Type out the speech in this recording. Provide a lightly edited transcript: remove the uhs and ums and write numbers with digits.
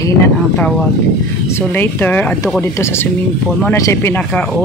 Hinan ang tawag. So later adto ko dito sa swimming pool. Mao na siya pinaka.